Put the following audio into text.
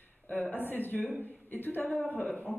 À ses yeux. Et tout à l'heure, en